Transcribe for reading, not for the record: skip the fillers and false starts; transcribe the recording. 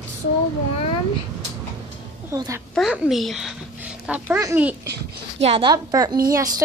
So warm. Oh, that burnt me. That burnt me. Yeah, that burnt me yesterday.